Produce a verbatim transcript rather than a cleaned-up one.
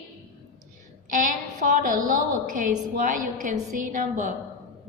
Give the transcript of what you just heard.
And for the lowercase y, you can see number.